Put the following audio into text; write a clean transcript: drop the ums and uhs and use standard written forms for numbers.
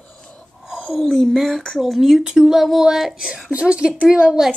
Holy mackerel, Mewtwo level X. I'm supposed to get 3 level X.